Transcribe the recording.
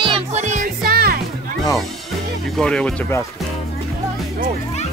And put it inside. No, you go there with your basket.